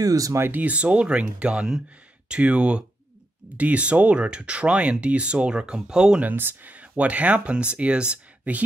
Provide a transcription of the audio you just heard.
Use my desoldering gun to desolder, to try and desolder components, what happens is the